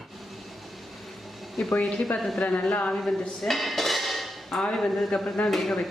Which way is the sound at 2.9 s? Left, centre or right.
Centre.